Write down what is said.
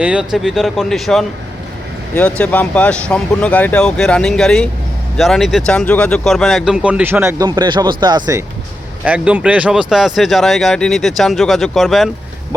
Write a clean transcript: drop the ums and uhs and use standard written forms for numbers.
এই হচ্ছে ভিতরে কন্ডিশন, এই হচ্ছে বাম পাশ। সম্পূর্ণ গাড়িটা ওকে, রানিং গাড়ি। যারা নিতে চান যোগাযোগ করবেন। একদম কন্ডিশন একদম ফ্রেশ অবস্থায় আছে, একদম ফ্রেশ অবস্থায় আছে। যারা এই গাড়িটি নিতে চান যোগাযোগ করবেন।